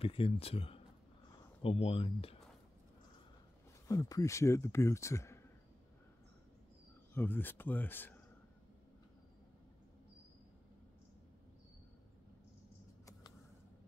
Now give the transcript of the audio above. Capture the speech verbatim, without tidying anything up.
Begin to unwind and appreciate the beauty of this place.